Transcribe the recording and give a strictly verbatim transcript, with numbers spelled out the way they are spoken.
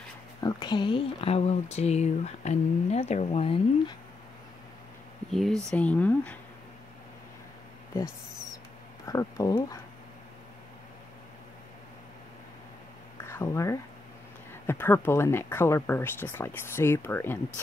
Okay, I will do another one using this purple color. The purple in that color burst is like super intense.